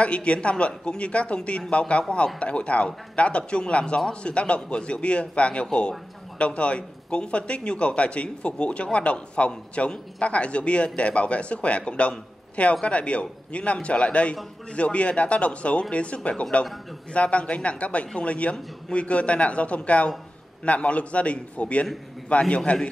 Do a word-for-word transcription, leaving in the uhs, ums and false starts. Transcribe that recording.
Các ý kiến tham luận cũng như các thông tin báo cáo khoa học tại hội thảo đã tập trung làm rõ sự tác động của rượu bia và nghèo khổ, đồng thời cũng phân tích nhu cầu tài chính phục vụ cho các hoạt động phòng chống tác hại rượu bia để bảo vệ sức khỏe cộng đồng. Theo các đại biểu, những năm trở lại đây, rượu bia đã tác động xấu đến sức khỏe cộng đồng, gia tăng gánh nặng các bệnh không lây nhiễm, nguy cơ tai nạn giao thông cao, nạn bạo lực gia đình phổ biến và nhiều hệ lụy.